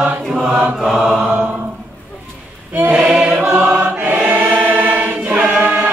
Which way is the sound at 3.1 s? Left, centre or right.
Centre.